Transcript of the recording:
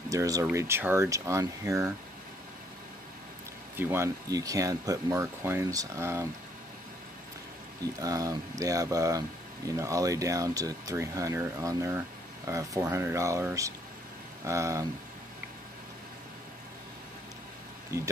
There's a recharge on here. If you want, you can put more coins. They have you know, all the way down to 300 on there, $400. You